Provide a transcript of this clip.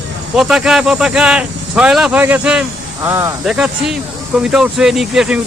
পতাকায় পতাকায় সয়লাভ হয়ে গেছে। দেখাচ্ছি কবিতা উৎসব রিক্রিয়েশন।